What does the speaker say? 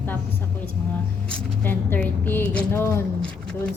Tapos ako is mga 10:30, ganon. Doon.